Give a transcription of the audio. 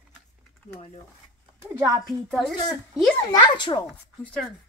No, I don't. Good job, Pita. He's a natural. Whose turn?